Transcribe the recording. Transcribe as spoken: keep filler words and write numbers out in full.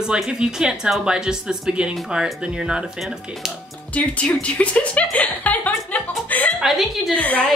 It's like, if you can't tell by just this beginning part, then you're not a fan of K-pop. Do, do, do, do, do. I don't know. I think you did it right.